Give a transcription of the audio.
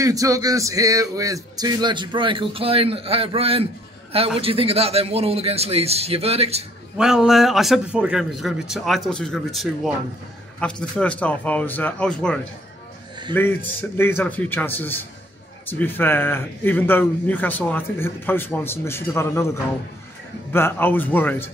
Talkers here with Toon legend Brian Kilcline. Hi, Brian. What do you think of that then? 1-1 against Leeds. Your verdict? Well, I said before the game it was going to be. I thought it was going to be 2-1. After the first half, I was worried. Leeds had a few chances, to be fair. Even though Newcastle, I think they hit the post once and they should have had another goal. But I was worried.